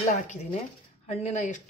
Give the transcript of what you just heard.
ಎಲ್ಲ ಹಾಕಿದ್ದೀನಿ. ಹಣ್ಣಿನ ಎಷ್ಟು.